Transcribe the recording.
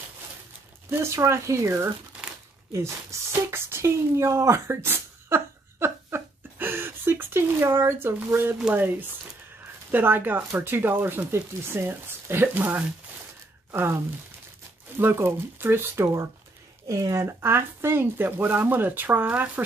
This right here is 16 yards. 16 yards of red lace that I got for $2.50 at my local thrift store. And I think that what I'm going to try for